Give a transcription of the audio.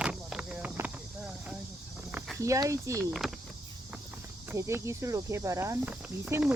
BIG 제재 기술로 개발한 미생물.